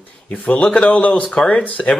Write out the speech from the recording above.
If we look at all those cards,